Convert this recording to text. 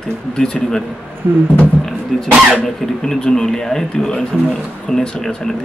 थियो, दुईचोटि गरेँ। दुईचोटि गर्दाखेरि पनि जुन हुली आयो त्यो अहिलेसम्म खोल्नै सकेको छैन।